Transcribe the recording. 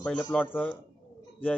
पहिल्या प्लॉटचं जे आहे.